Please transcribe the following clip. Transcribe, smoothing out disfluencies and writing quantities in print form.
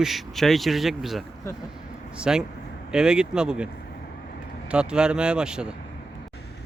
Kuş çay içirecek bize. Sen eve gitme bugün. Tat vermeye başladı.